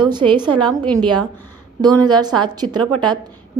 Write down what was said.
से सलाम इंडिया 2007 चित्रपटात.